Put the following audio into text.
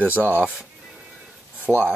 This off flush.